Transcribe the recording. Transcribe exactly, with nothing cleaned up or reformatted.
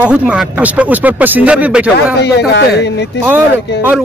बहुत महकता। उस पर उस पर पैसेंजर भी बैठा हुआ था। और और।